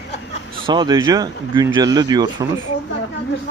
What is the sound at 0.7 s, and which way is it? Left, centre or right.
Speech, centre.